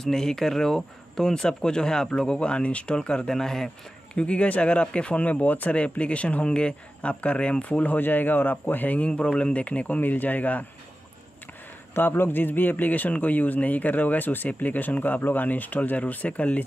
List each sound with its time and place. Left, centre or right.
0.0 s speech: centre
4.1 s speech: left
9.1 s a man's voice: left
12.2 s a man's voice: left